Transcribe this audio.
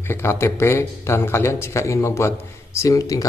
EKTP, dan kalian jika ingin membuat SIM tinggal